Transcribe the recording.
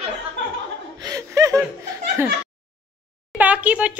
बाकी बच्चों।